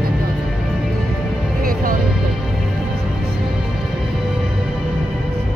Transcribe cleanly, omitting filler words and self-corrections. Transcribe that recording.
可以看到那个洞。